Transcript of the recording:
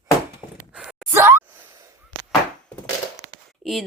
Co? I